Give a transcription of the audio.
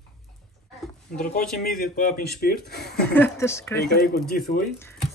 Ndërkohë që midhjet po japin shpirt, Të shkretë. I ka ikur gjithë uji.